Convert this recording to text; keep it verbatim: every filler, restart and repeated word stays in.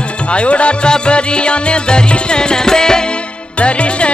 आयोड़ा टाबरिया ने दर्शन दे दर्शन।